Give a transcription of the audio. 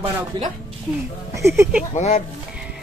Banaw pila? Mga.